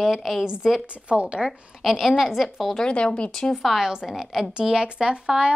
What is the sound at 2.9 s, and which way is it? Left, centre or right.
Speech, left.